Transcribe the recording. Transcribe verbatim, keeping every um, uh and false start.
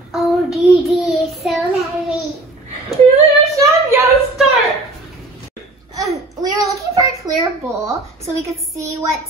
Oh, Dee Dee is so heavy. Really, Rashad? Yeah, let's start. Um, we were looking for a clear bowl so we could see what